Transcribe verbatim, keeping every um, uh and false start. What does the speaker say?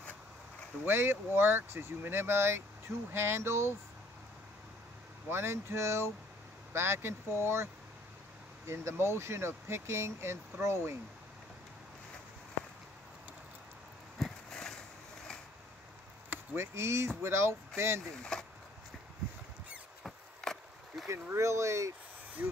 The way it works is you manipulate two handles, one and two, back and forth in the motion of picking and throwing. With ease, without bending. You can really, you